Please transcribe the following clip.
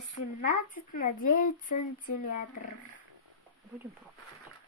17 на 9 сантиметров. Будем пробовать.